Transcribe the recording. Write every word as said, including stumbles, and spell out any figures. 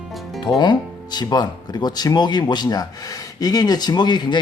동, 지번, 그리고 지목이 무엇이냐. 이게 이제 지목이 굉장히